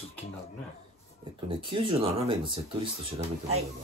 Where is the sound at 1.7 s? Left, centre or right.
Centre.